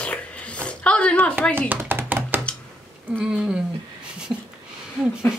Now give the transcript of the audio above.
How is it not spicy?